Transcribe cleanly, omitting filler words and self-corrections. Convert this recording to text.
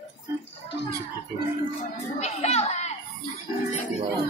Může.